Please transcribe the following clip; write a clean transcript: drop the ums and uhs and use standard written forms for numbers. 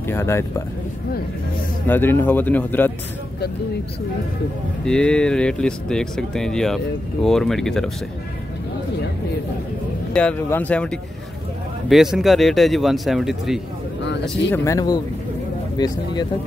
की हदायत पर। नाज़रीन ख़वातीन हज़रात, कद्दू 101। ये रेट लिस्ट देख सकते हैं जी आप गवर्नमेंट की तरफ से। यार 170 बेसन का रेट है जी 173। अच्छा, मैंने वो बेसन लिया था।